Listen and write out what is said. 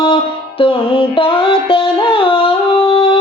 ತುಂಟಾತನ.